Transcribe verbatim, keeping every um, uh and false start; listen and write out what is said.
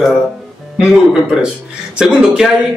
Muy buen precio. Segundo, ¿qué hay?